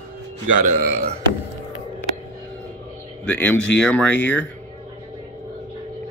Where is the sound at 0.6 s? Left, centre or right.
Right.